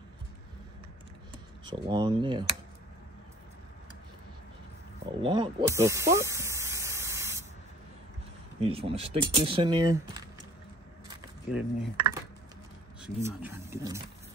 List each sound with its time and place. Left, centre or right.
1.7 s speech: centre
5.0 s spray: centre
8.5 s speech: centre
11.5 s speech: centre